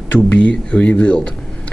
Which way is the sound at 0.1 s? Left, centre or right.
Centre.